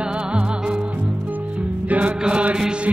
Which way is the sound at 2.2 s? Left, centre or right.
Centre.